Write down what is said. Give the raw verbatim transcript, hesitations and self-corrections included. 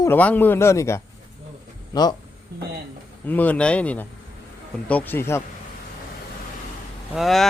ระวังมือเด้อนี่กะ เนาะ แม่น มันมื่นได้นี่นะ ฝนตกสิครับ เฮ้